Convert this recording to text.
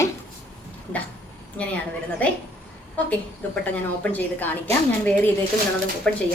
ഇതാ ഇങ്ങനെയാണ് വരുന്നത്. ഓക്കെ, ദുപ്പട്ട ഞാൻ ഓപ്പൺ ചെയ്ത് കാണിക്കാം. ഞാൻ വേറെ ചെയ്തേക്കുന്നുള്ളത് ഓപ്പൺ ചെയ്യാം.